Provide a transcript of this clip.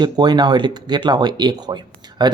કોઈ ના હોય એટલે કેટલા હોય? એક હોય. હવે.